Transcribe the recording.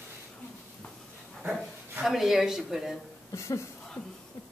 How many years you put in?